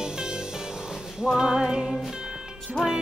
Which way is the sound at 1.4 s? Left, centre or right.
Centre.